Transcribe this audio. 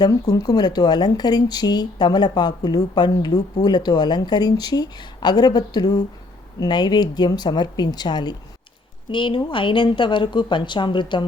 కుంకుమలతో అలంకరించి తమలపాకులు, పండ్లు, పూలతో అలంకరించి అగరబత్తులు నైవేద్యం సమర్పించాలి. నేను అయినంత వరకు పంచామృతం.